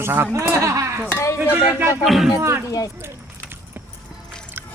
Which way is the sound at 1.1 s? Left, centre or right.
Left.